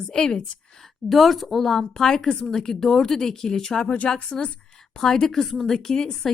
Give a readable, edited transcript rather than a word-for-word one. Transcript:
Evet, 4 olan pay kısmındaki 4'ü de 2 ile çarpacaksınız. Payda kısmındaki sayı.